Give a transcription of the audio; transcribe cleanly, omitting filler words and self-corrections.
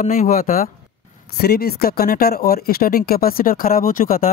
नहीं हुआ था, सिर्फ इसका कनेक्टर और स्टार्टिंग कैपेसिटर ख़राब हो चुका था।